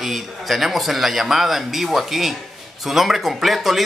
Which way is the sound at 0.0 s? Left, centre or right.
Centre.